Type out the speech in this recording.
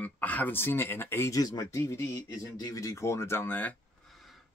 I haven't seen it in ages. My DVD is in DVD corner down there.